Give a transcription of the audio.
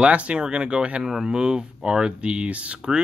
Last thing we're going to go ahead and remove are the screws.